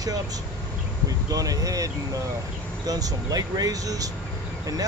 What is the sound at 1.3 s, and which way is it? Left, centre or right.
Speech, right.